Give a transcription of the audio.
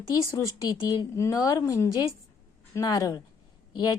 सृष्टीतील नर म्हणजेच नारळ. या.